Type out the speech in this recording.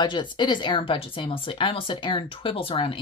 Budgets. It is Erin Budgets Aimlessly. I almost said Erin Twibbles Around